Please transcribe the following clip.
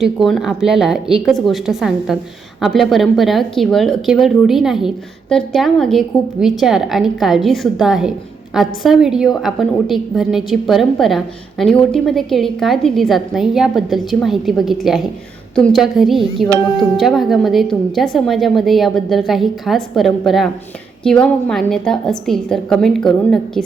दृष्टिकोन आपल्याला एकच गोष्ट सांगतात, आपल्या परंपरा केवळ केवळ रूढी नाहीत, तर त्यामागे खूप विचार आणि काळजीसुद्धा आहे. आजचा व्हिडिओ आपण ओटी भरण्याची परंपरा आणि ओटीमध्ये केळी का दिली जात नाही याबद्दलची माहिती बघितली आहे. तुमच्या घरी किंवा मग तुमच्या भागामध्ये, तुमच्या समाजामध्ये याबद्दल काही खास परंपरा किंवा मग मान्यता असतील तर कमेंट करून नक्की.